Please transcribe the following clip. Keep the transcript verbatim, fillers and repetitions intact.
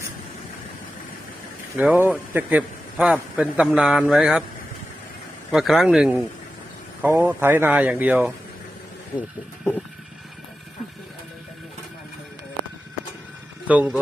เดี๋ยวจะเก็บภาพเป็นตำนานไว้ครับ ว่าครั้งหนึ่งเขาไถนาอย่างเดียว ส่งตัว